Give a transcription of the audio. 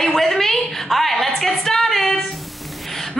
Are you with me? All right, let's get started.